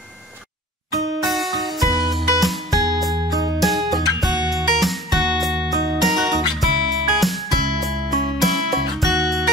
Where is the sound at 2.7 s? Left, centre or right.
Right.